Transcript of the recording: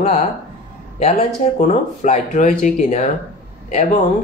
বাংলা এয়ারলাইন্সের কোনো ফ্লাইট রয়েছে কিনা এবং।